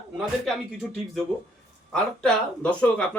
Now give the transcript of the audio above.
ওনাদেরকে আমি কিছু টিপস দেবো। আর একটা দর্শক, আপনার।